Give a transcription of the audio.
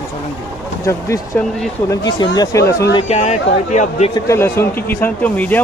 जगदीश चंद्र जी सोलंकी सेमलिया से लहसुन लेके आए हैं। क्वालिटी आप देख सकते हैं लहसुन की किसान तो मीडियम।